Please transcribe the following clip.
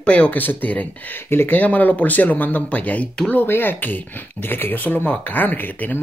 Peo que se tiren y le caigan mal a los policías, lo mandan para allá. Y tú lo ves aquí, dije que yo soy lo más bacano y que tienen.